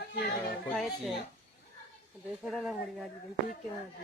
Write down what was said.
Kochi. சுடலங்குடி.